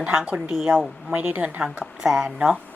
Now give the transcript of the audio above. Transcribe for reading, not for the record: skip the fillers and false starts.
ทางคนเดียวไม่ได้เดินทางกับแฟนเนาะ